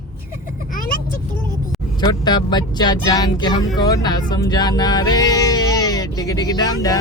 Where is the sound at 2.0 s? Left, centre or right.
Centre.